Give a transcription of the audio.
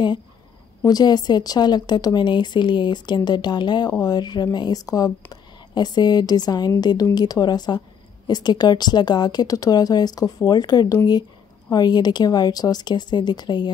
हैं। मुझे ऐसे अच्छा लगता है तो मैंने इसीलिए इसके अंदर डाला है। और मैं इसको अब ऐसे डिज़ाइन दे दूँगी थोड़ा सा, इसके कट्स लगा के, तो थोड़ा थोड़ा इसको फोल्ड कर दूँगी। और ये देखिए वाइट सॉस कैसे दिख रही है।